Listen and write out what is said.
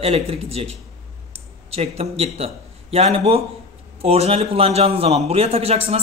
Elektrik gidecek. Çektim, gitti. Yani bu orijinali kullanacağınız zaman buraya takacaksınız.